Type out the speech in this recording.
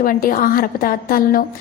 ఆహార పదార్థాలను.